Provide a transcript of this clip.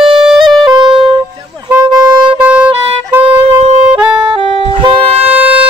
(no speech)